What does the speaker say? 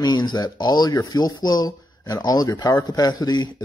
Means that all of your fuel flow and all of your power capacity is